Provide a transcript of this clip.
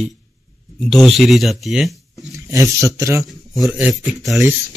दो सीरीज आती है, F17 और F41।